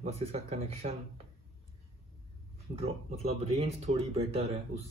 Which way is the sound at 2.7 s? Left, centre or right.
Centre.